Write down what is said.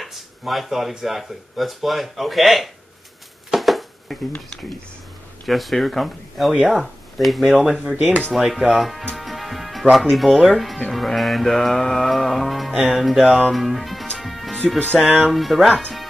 My thought exactly. Let's play. Okay. Industries. Jeff's favorite company. Oh yeah. They've made all my favorite games like Broccoli Bowler. And Super Sam the Rat.